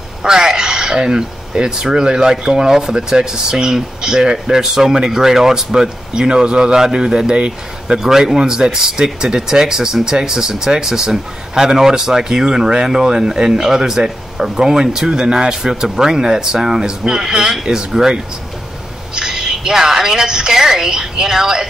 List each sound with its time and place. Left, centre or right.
0.2 s speech: centre
8.0 s speech: centre